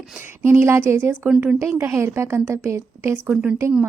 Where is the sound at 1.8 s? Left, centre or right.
Right.